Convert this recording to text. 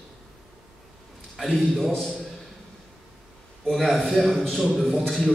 À l'évidence, on a affaire à une sorte de ventriloquisme.